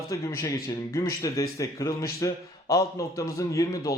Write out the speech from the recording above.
Gümüşe geçelim. Gümüşte destek kırılmıştı. Alt noktamızın 20 dolar.